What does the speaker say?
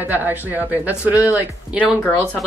That actually happened. That's literally like, you know when girls have